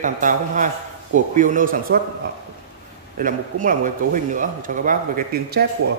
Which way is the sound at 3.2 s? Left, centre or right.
Right.